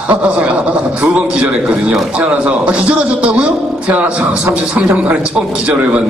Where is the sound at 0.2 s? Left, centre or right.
Centre.